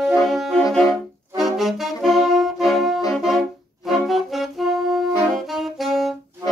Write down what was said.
(no speech)